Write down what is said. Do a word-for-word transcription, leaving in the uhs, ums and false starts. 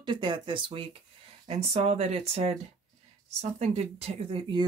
Looked at that this week and saw that it said something to, to that you.